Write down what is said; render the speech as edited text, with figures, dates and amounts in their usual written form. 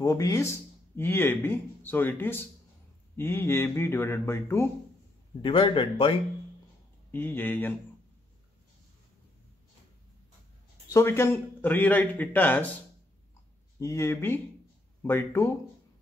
OB is EAB, so it is EAB divided by 2 divided by EAN. So we can rewrite it as EAB by 2